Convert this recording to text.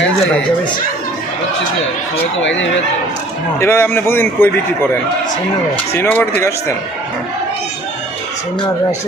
এভাবে আপনি প্রতিদিন কই বিক্রি করেন? শ্রীনগর থেকে আসছেন? শ্রীনগর।